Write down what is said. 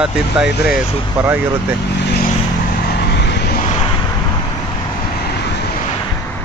ತಿಂತಾ ಇದ್ರೆ ಸೂಪರ್ ಆಗಿರುತ್ತೆ.